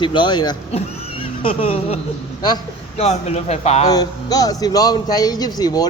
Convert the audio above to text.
10 ล้ออีกนะ นะ ก็มันเป็นรถไฟฟ้า เออ ก็10 ล้อมันใช้24 โวลต์